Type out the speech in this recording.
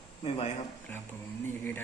ไม่ไหวครับ ครับผมนี่คือ